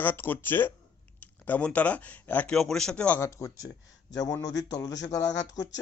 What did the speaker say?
আঘাত করছে, তেমন তারা একে অপরের সাথেও আঘাত করছে। যেমন নদীর তলদেশে তারা আঘাত করছে।